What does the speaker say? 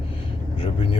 Żeby nie